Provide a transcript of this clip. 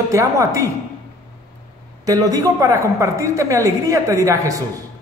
Te amo a ti. Te lo digo para compartirte mi alegría, te dirá Jesús.